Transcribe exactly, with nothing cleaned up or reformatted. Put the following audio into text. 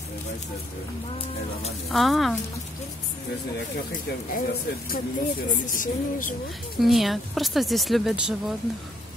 А. Коты — это священные животные? Нет, просто здесь любят животных.